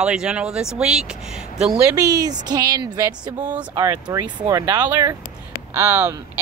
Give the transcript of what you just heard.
Dollar General this week. The Libby's canned vegetables are 3 for $1.